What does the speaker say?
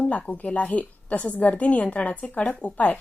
लागू केला आहे. तसंच गर्दी नियंत्रणाचे कडक उपाय.